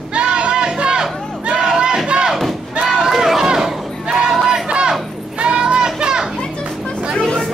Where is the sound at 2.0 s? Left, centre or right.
Right.